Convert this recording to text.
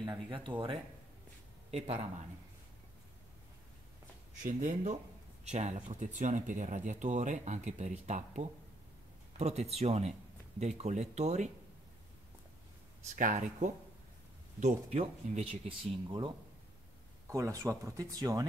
Navigatore e paramani. Scendendo c'è la protezione per il radiatore, anche per il tappo, protezione dei collettori, scarico doppio invece che singolo, con la sua protezione.